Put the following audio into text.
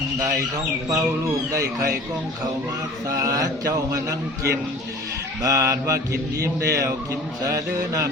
ได้ท้องเป่า ลูกได้ไข่กองเข้ามาสา เจ้ามานั่งกิน บาดว่ากินอิ่มแล้ว กินสะเด้อน้ำ